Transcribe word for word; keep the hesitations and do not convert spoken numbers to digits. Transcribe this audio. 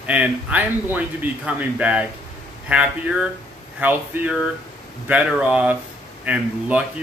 And I am going to be coming back happier, healthier, better off, and luckier.